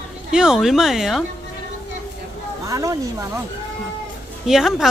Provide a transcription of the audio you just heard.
이거 얼마예요? 10,000원, 20,000원. 이게 한